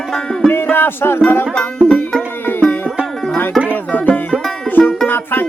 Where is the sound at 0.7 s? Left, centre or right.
Left.